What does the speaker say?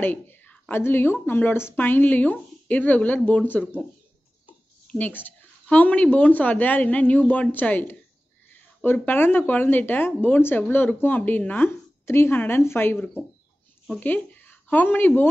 அதுலேயும் நம்மளோட ஸ்பைன்லேயும் irregular bones இருக்கும். Next, how many bones are there in a newborn child? ஒரு பிறந்த குழந்தைகிட்ட போன்ஸ் எவ்வளோ இருக்கும் அப்படின்னா 305 இருக்கும். Okay, how many bone